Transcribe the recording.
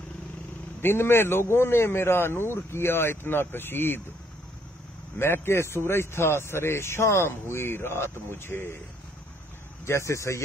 दिन में लोगों ने मेरा नूर किया इतना कशीद, मैं के सूरज था सरे शाम हुई रात मुझे। जैसे सैयद।